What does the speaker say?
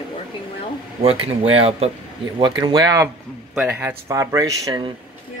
Working well? Working well, but it has vibration. Yeah.